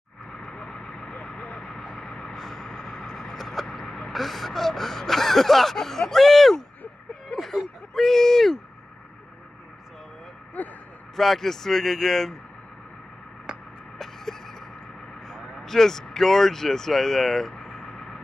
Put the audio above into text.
Woo! Woo! Practice swing again. Just gorgeous right there.